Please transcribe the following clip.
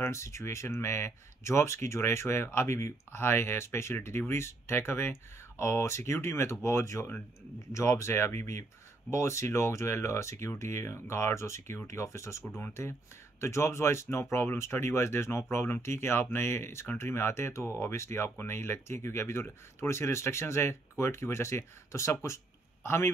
Current situation में jobs की जो रेशो है अभी भी हाई है, specially deliveries, take away और सिक्योरिटी में तो बहुत जॉब्स है। अभी भी बहुत सी लोग जो है सिक्योरिटी गार्ड्स और सिक्योरिटी ऑफिसर्स को ढूंढते हैं। तो jobs wise no problem, study wise there no problem. ठीक है, आप नए इस कंट्री में आते हैं तो ऑब्वियसली आपको नहीं लगती है, क्योंकि अभी तो थोड़ी सी रिस्ट्रिक्शंस है कोविड की वजह से, तो सब कुछ हम ही।